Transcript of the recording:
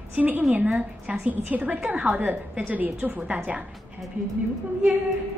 新的一年呢，相信一切都会更好的。在这里也祝福大家 Happy New Year！